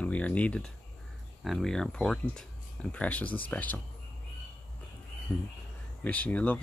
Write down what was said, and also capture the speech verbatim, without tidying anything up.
And we are needed, and we are important and precious and special. Wishing you a lovely